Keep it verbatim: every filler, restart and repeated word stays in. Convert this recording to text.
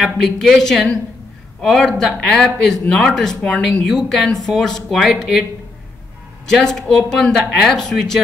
Application or the app is not responding, you can force quit it. Just open the app switcher.